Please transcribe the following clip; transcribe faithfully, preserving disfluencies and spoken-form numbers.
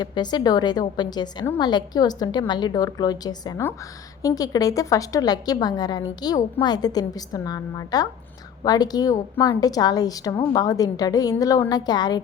చెప్పేసి డోర్ అయితే ఓపెన్ చేశాను. మా లక్కీ వస్తుంటే మళ్ళీ డోర్ క్లోజ్ చేశాను. ఇంక ఇక్కడైతే ఫస్ట్ లక్కీ బంగారానికి ఉప్మా అయితే తినిపిస్తున్నాను అనమాట. వాడికి ఉప్మా అంటే చాలా ఇష్టము, బాగా తింటాడు. ఇందులో ఉన్న క్యారెట్.